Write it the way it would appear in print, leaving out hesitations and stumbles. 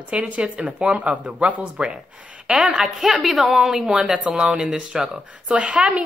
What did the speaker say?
Potato chips in the form of the Ruffles brand. And I can't be the only one that's alone in this struggle. So it had me